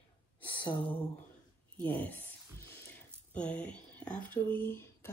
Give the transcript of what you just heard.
So yes, but after we got